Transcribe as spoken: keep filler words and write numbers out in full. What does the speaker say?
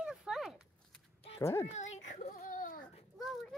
The front. That's Go ahead. Really cool. Well,